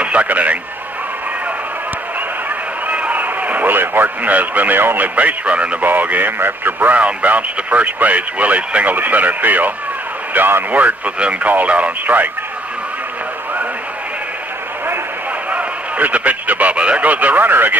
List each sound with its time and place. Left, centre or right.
0.0 s radio: right
2.9 s a man's voice: right
7.0 s speech: right
15.5 s a man's voice: right